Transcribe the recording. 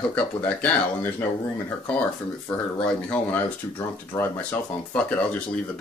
Hook up with that gal, and there's no room in her car for her to ride me home, and I was too drunk to drive myself home. Fuck it, I'll just leave the